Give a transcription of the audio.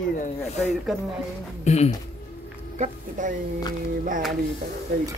Cây cân ngay. Cắt cái tay ba đi, cây.